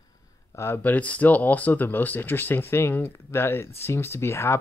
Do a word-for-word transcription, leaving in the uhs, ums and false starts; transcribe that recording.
Uh, but it's still also the most interesting thing that it seems to be happening.